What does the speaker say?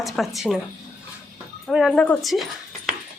পাচ্ছি না, আমি রান্না করছি।